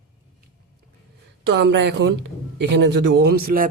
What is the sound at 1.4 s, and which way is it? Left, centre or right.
A man's voice, right.